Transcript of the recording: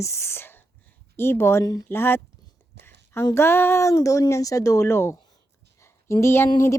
Ibon, lahat. Hanggang doon yan sa dulo. Hindi.